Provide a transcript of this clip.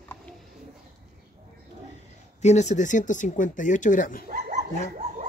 Tiene 758 gramos, ¿ya?